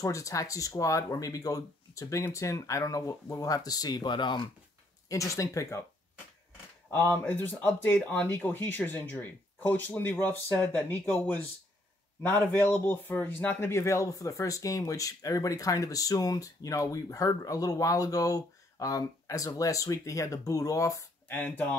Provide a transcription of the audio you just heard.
Towards a taxi squad or maybe go to Binghamton. I don't know what we'll have to see, but interesting pickup. And there's an update on Nico Hischier's injury. Coach Lindy Ruff said that Nico was not available for, he's not going to be available for the first game, which everybody kind of assumed. You know, we heard a little while ago, as of last week, that he had the boot off. And